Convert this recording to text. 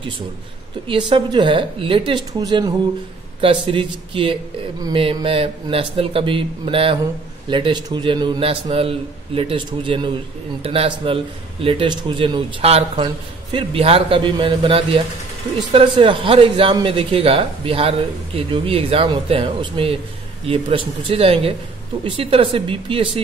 किशोर। तो ये सब जो है latest who's and who का सीरीज के में मैं नेशनल का भी बनाया हूँ, latest who's and who national, latest who's and who international, latest who's and who Jharkhand, फिर बिहार का भी मैंने बना दिया। तो इस तरह से हर एग्जाम में देखिएगा, बिहार के जो भी एग्जाम होते हैं उसमें ये प्रश्न पूछे जाएंगे। तो इसी तरह से बीपीएससी।